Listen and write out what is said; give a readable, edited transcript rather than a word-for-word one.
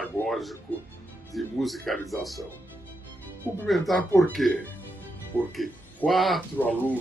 Pedagógico de musicalização. Cumprimentar por quê? Porque quatro alunos.